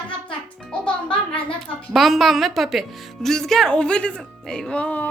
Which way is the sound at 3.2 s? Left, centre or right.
Centre.